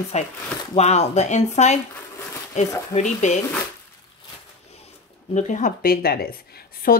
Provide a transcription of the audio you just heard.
Inside. Wow, the inside is pretty big. Look at how big that is. So